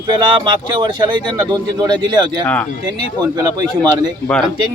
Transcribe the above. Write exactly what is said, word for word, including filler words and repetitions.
पेला मागच्या वर्षालाही त्यांना दोन तीन जोड्या दिल्या होत्या. हा. त्यांनी फोन पेला पैसे मारले बरं. आणि त्यांनी.